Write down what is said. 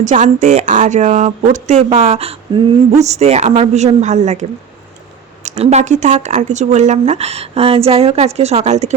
জানতে আর পড়তে বা বুঝতে আমার ভীষণ ভাল লাগে। বাকি থাক, আর কিছু বললাম না। যাই হোক, আজকে সকাল থেকে।